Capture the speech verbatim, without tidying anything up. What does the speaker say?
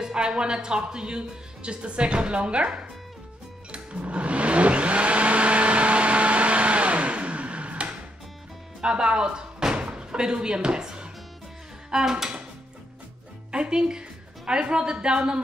I want to talk to you just a second longer. About Peruvian pisco. Um, I think I wrote it down on